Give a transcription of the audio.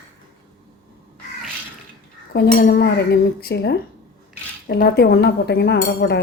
கொஞ்சம் கொஞ்சமாக அரைங்க மிக்சியில். எல்லாத்தையும் ஒன்றா போட்டிங்கன்னா அரைப்படாது.